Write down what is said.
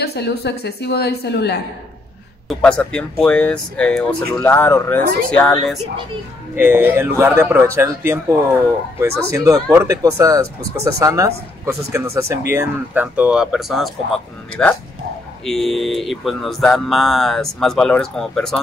El uso excesivo del celular. Su pasatiempo es o celular o redes sociales, en lugar de aprovechar el tiempo pues haciendo deporte, cosas sanas, cosas que nos hacen bien tanto a personas como a comunidad y pues nos dan más valores como personas.